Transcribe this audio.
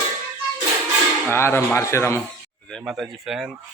હા, રમ મારશે રમો. જય માતાજી ફ્રેન્ડ.